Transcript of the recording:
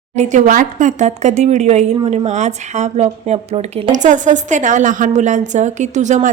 आणि ते वाट पाहतात कधी व्हिडिओ येईल म्हणून. मग आज हा ब्लॉग मी अपलोड केला. त्यांचं असं असते ना लहान मुलांचं की तुझं.